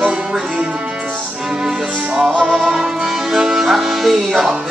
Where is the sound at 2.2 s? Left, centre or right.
Right.